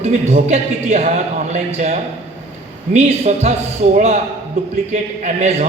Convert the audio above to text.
तुम्ही धोक्यात किती आहात ऑनलाईनच्या? मी स्वतः 16 डुप्लिकेट ॲमेझॉन.